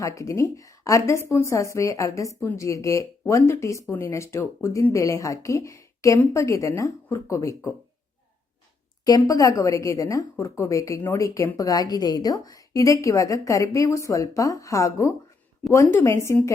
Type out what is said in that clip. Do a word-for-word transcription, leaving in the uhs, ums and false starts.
ಹಾಕಿದ್ದೀನಿ. ಅರ್ಧ ಸ್ಪೂನ್ ಸಾಸಿವೆ, ಅರ್ಧ ಸ್ಪೂನ್ ಜೀರಿಗೆ, ಒಂದು ಟೀ ಸ್ಪೂನಿನಷ್ಟು ಉದ್ದಿನಬೇಳೆ ಹಾಕಿ ಕೆಂಪಗೆ ಇದನ್ನು ಹುರ್ಕೋಬೇಕು. ಕೆಂಪಗಾಗೋವರೆಗೆ ಇದನ್ನು ಹುರ್ಕೋಬೇಕು. ಈಗ ನೋಡಿ, ಕೆಂಪಗಾಗಿದೆ ಇದು. ಇದಕ್ಕಿವಾಗ ಕರಿಬೇವು ಸ್ವಲ್ಪ ಹಾಗೂ ಒಂದು ಮೆಣಸಿನ್ಕಾಯಿ.